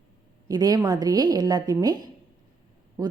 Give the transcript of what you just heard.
இதே மாதிரியே எல்லாத்தையுமே.